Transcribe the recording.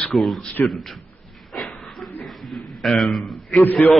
School student. If the